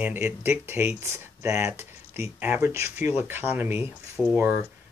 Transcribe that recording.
And it dictates that the average fuel economy for